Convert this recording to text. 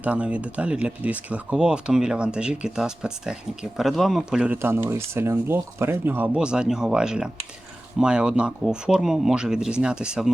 Поліуретанові деталі для підвіски легкового автомобіля, вантажівки та спецтехніки. Перед вами поліуретановий сайлентблок переднього або заднього важеля. Має однакову форму, може відрізнятися.